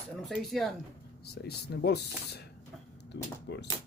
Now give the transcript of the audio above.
Anong size yan? Size na balls. 2, 4, 6.